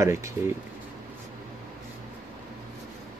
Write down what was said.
Eradicate.